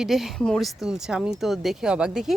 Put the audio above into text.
মরিচ তুলছে, আমি তো দেখে অবাক। দেখি।